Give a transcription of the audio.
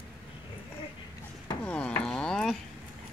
Aww.